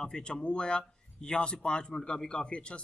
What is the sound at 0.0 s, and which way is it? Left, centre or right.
Speech, centre.